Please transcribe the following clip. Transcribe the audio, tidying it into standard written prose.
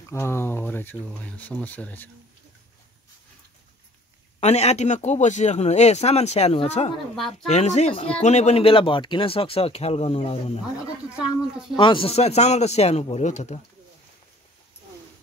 हो रहेछ, यहाँ समस्या रहेछ। अनि आँटीमा को बसिराख्नु? ए सामान सानो छ, हेर्नुहोस् है, कुनै पनि बेला भट्किन सक्छ, ख्याल गर्नु अरू। चामल त स्याहार्नु पर्यो त।